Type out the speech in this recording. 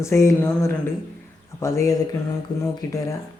സെയിലിന് വന്നിട്ടുണ്ട്. അപ്പോൾ അത് ഏതൊക്കെയാണെന്ന് നമുക്ക് നോക്കിയിട്ട് വരാം.